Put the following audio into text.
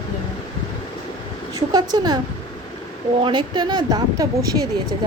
শুকাচ্ছে না, ও অনেকটা না দাঁতটা বসিয়ে দিয়েছে।